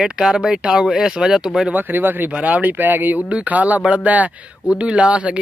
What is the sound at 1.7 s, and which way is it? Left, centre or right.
Speech, right.